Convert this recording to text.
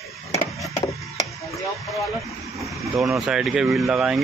दोनों साइड के व्हील लगाएंगे।